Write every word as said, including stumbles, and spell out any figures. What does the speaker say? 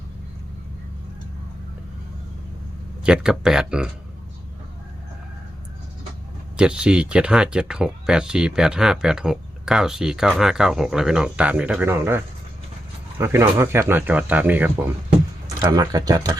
เจ็ดกับแปด เจ็ดสี่เจ็ดห้าเจ็ดหกแปดสี่แปดห้าแปดหกเก้าสี่เก้าห้าเก้าหกอะไรพี่น้องตามนี้ได้พี่น้องได้ มาพี่น้องเขาแคปหน้าจอตามนี้ครับผม ถ้ามักกระจัดถ้า